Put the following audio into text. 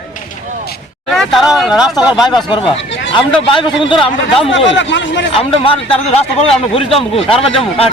তারা রাস্তা কর বাইপাস করবা, আমরা বাইপাস কিন্তু আমরা দাম কই, আমরা তারা রাস্তা করবে, আমরা ঘুরে দাম কই, কারবার যাবো।